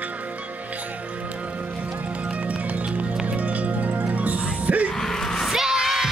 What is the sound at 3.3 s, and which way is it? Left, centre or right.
Music, right.